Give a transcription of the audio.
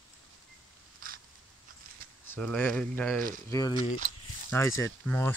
So really nice atmosphere.